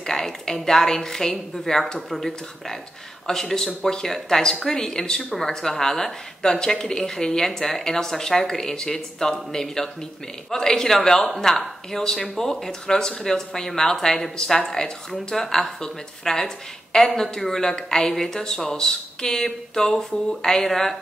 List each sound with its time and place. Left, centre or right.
0.0 s speech: centre